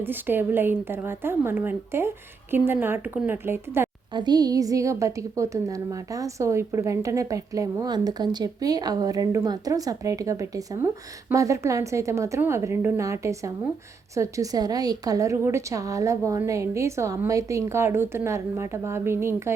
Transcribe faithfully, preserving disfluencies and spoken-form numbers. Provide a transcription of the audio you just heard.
అది స్టేబుల్ అయిన తర్వాత మనం అయితే కింద నాటుకున్నట్లయితే అది ఈజీగా బతికిపోతుంది అనమాట. సో ఇప్పుడు వెంటనే పెట్టలేము, అందుకని చెప్పి అవి రెండు మాత్రం సపరేట్గా పెట్టేసాము. మదర్ ప్లాంట్స్ అయితే మాత్రం అవి రెండు నాటేసాము. సో చూసారా, ఈ కలర్ కూడా చాలా బాగున్నాయండి. సో అమ్మ అయితే ఇంకా అడుగుతున్నారనమాట బాబీని, ఇంకా.